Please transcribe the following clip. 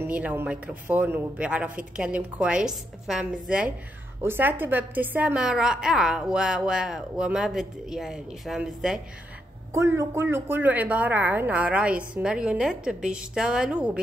جميلة وميكروفون وبيعرف يتكلم كويس، فاهم إزاي؟ وساعات تبقى ابتسامة رائعة وما يعني، فاهم إزاي؟ كله كله كله عبارة عن عرايس ماريونيت بيشتغلوا.